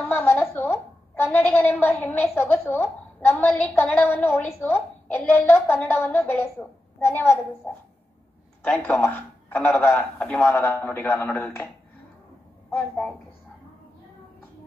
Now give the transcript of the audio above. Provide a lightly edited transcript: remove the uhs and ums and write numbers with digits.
ನಮ್ಮ ಮನಸ್ಸು, ಕನ್ನಡಿಗನೆಂಬ ಹೆಮ್ಮೆ ಸೊಗಸು, ನಮ್ಮಲ್ಲಿ ಕನ್ನಡವನ್ನು ಉಳಿಸು, ಎಲ್ಲೆಲ್ಲೋ ಕನ್ನಡವನ್ನು ಬೆಳೆಸು. ಧನ್ಯವಾದಗಳು sir. Thank you ಅಮ್ಮ, ಕನ್ನಡದ ಅಭಿಮಾನದ ನುಡಿಗಳನ್ನು ನುಡಿದಕ್ಕೆ. Thank you sir.